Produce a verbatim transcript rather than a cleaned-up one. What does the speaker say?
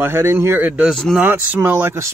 My head in here, it does not smell like a